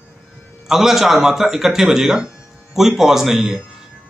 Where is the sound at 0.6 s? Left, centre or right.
Centre.